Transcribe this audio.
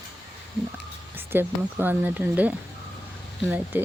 സ്റ്റെപ്പൊക്കെ വന്നിട്ടുണ്ട് നന്നായിട്ട്.